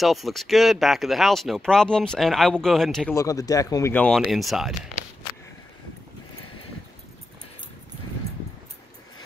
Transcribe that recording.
Itself looks good, back of the house, no problems, and I will go ahead and take a look on the deck when we go on inside.